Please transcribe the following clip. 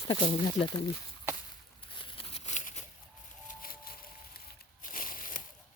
करून घातला त्यांनी.